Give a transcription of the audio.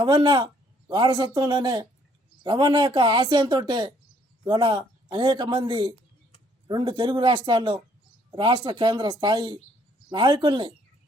రవణ వారసత్వంలోనే రవణ యొక్క ఆశయంతో ఇవాళ అనేక మంది రెండు తెలుగు రాష్ట్రాల్లో రాష్ట్ర కేంద్ర స్థాయి నాయకుల్ని.